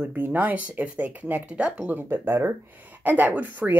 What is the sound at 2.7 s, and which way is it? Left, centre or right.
Speech, right.